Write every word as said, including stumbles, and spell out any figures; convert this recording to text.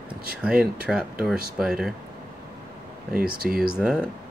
A giant trapdoor spider. I used to use that.